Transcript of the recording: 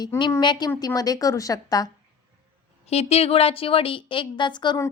निम्म्या किमतीमध्ये करू शकता. ही तिळगुळाची वडी एकदाच करून.